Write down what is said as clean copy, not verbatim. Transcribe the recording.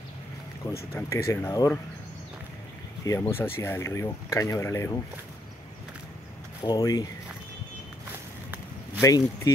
Con su tanque de serenador y vamos hacia el río Cañaveralejo. Hoy 20.